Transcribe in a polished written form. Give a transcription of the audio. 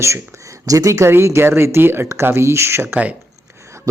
જેથી કરી ગેરરીતિ અટકાવી શકાય.